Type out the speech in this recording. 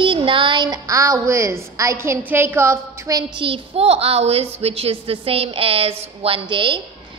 9 hours. I can take off 24 hours, which is the same as one day.